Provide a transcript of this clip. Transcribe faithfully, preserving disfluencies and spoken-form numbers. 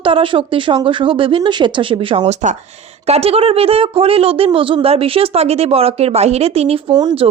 তারা শক্তি সংঘ সহ বিভিন্ন স্বেচ্ছাসেবী সংস্থা। কাটিগড়ার বিধায়ক খলিল উদ্দিন মজুমদার বিশেষ তাগিদে বরাকের বাহিরে, তিনি ফোন।